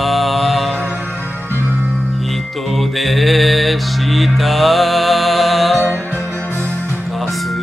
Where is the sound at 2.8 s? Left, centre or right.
Centre.